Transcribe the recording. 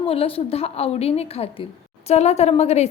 मुलंसुद्धा आवडीने खातील. चला तर मग.